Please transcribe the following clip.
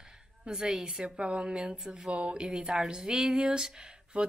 Mas é isso, eu provavelmente vou editar os vídeos, vou